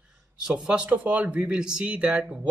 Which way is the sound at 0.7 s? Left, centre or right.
Centre.